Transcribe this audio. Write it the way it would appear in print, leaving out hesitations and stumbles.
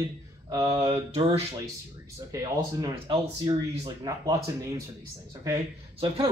Dirichlet series, okay, also known as L series, like not lots of names for these things, okay? So I've kind of